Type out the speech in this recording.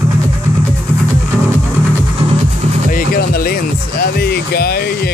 Oh, you get on the lens. Oh, there you go. You